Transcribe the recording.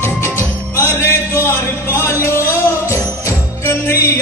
अरे द्वार पालो कन्हैया।